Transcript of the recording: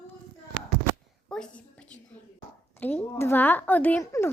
Ось починаємо. Три, два, один, 0.